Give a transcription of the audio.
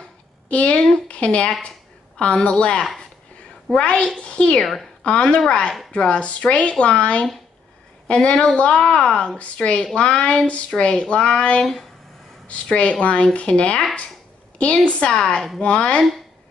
In, connect on the left. Right here on the right, draw a straight line and then a long straight line, straight line, straight line, connect. Inside, 1,